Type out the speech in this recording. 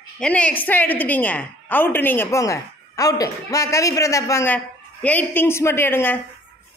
என்ன எக்ஸ்ட்ரா எடுத்துட்டீங்க? அவுட்டு நீங்கள் போங்க, அவுட்டு. வா கவி பிரதாப் வாங்க. 8 திங்ஸ் மட்டும் எடுங்க.